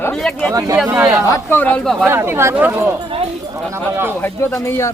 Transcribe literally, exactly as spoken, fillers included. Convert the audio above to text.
બે ખેંચી લે, બે. વાત કહું રાહુલભા, વાત વાત કરો. હજો તમે યાર.